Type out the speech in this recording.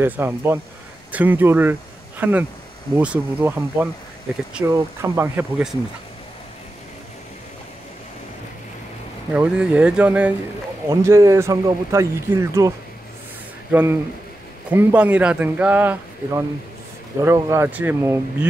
그래서 한번 등교를 하는 모습으로 한번 이렇게 쭉 탐방해 보겠습니다. 여기 예전에 언제선가부터 이 길도 이런 공방이라든가 이런 여러 가지 뭐.